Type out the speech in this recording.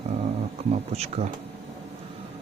Кнопочка.